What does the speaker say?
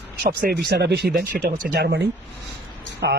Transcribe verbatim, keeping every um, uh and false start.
সবচেয়ে ভিসাটা বেশি দেয়, সেটা হচ্ছে জার্মানি। আর।